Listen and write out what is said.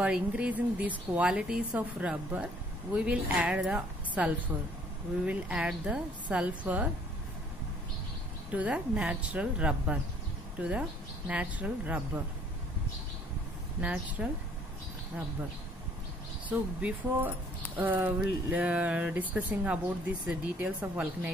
For increasing these qualities of rubber, we will add the sulfur. We will add the sulfur to the natural rubber, So before discussing about these details of vulcanization.